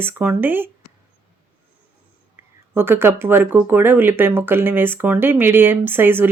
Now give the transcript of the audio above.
వేసుకోండి. ఒక కప్పు వరకు కూడా ఉల్లిపాయ ముక్కల్ని వేసుకోండి. Medium size.